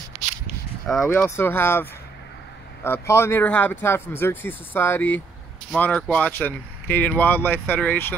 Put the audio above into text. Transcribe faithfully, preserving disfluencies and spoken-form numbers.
Uh, we also have uh, pollinator habitat from Xerces Society, Monarch Watch, and Canadian Wildlife Federation.